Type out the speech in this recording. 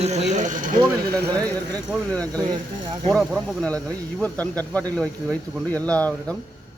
கோவில் நிலங்களை ஏற்கனவே கோவில் நிலங்களை புறம்போக்கு நிலங்களை இவர் தன் கட்டுப்பாட்டில் வைத்துக்கொண்டு எல்லாரிடம்.